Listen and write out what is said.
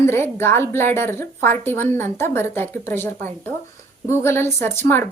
ಅಂದ್ರೆ ಗಾಲ್ ಬ್ಲಾಡರ್ 41 ಅಂತ ಬರುತ್ತೆ ಅಕ್ಯುಪ್ರೆಷರ್ ಪಾಯಿಂಟು. ಗೂಗಲಲ್ಲಿ ಸರ್ಚ್ ಮಾಡ್ಬೋದು.